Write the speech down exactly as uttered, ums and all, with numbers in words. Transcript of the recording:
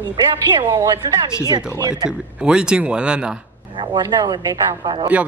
你不要骗我，我知道你 又 She said don't lie to me. 我已经纹了呢。纹了我没办法了。要。